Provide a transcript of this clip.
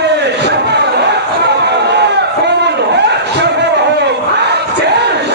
কমল হোক, সফল হোক। আজকের।